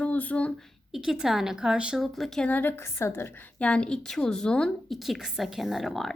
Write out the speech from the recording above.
Uzun, iki tane karşılıklı kenarı kısadır. Yani iki uzun, iki kısa kenarı var.